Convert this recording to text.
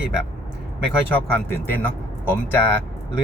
แบบ ไม่ค่อยชอบความตื่นเต้นเนาะผมจะเลือก